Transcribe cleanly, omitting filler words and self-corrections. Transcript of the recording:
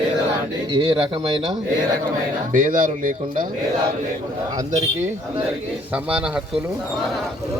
ఏ రకమైన భేదాలు లేకుండా అందరికీ సమాన హక్కులు.